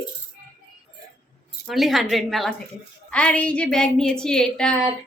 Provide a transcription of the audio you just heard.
Only 100 মেলা থেকে। আর এই যে ব্যাগ নিয়েছি, এটার।